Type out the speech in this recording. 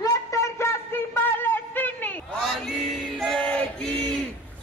Λευτεριά στην Παλαιστίνη! Αλληλεγγύη!